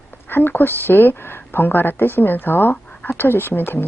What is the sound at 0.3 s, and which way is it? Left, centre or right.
Speech, left.